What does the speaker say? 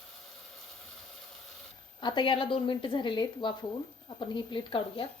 आता याला 2 मिनटं झालेले आहेत वाफवून. आपण ही प्लेट काढूयात.